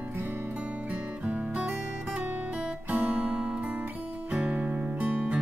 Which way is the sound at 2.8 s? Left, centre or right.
Right.